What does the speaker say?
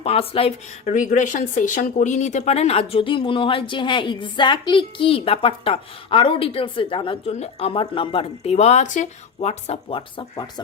Past life regression session করিয়ে নিতে পারেন। আর যদি মনে হয় যে হ্যাঁ, এক্স্যাক্টলি কী ব্যাপারটা আরও ডিটেলসে জানার জন্য আমার নাম্বার দেওয়া আছে, WhatsApp, WhatsApp, WhatsApp.